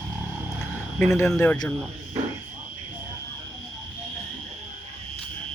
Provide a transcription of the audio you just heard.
বিনোদন দেওয়ার জন্য।